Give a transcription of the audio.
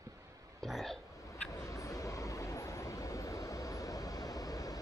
Geil.